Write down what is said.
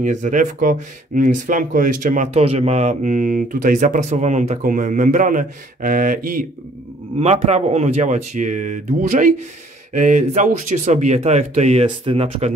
Z Refco. Z Flamco jeszcze ma to, że ma tutaj zaprasowaną taką membranę i ma prawo ono działać dłużej. Załóżcie sobie, tak jak tutaj jest na przykład.